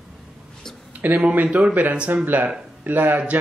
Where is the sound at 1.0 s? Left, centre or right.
Right.